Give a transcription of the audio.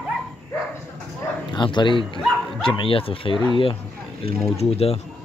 عن طريق الجمعيات الخيرية الموجودة.